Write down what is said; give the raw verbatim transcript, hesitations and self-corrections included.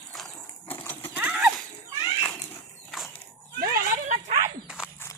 ดื้ออะไรดื้อรถฉัน